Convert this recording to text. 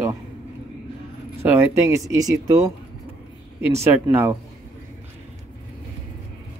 So I think it's easy to insert now.